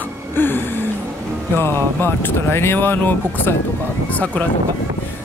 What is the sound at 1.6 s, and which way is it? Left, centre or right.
Speech, left.